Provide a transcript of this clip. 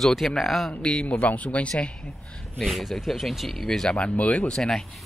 Rồi thì em đã đi một vòng xung quanh xe để giới thiệu cho anh chị về giá bán mới của xe này.